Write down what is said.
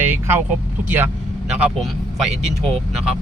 เข้าครบทุกเกียร์นะครับผมไฟ engine โชว์นะครับ